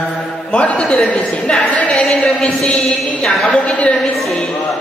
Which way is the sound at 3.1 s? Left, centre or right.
Centre.